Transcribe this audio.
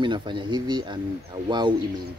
Inafanya hivi and wow, imeingia.